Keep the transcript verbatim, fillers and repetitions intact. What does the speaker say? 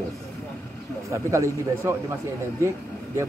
Tapi kalau ini besok dia masih energik, dia.